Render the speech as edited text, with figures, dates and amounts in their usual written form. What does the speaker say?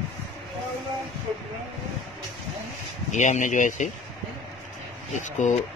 ये हमने जो है इसे इसको।